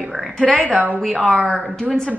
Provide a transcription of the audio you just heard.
February. Today though, we are doing some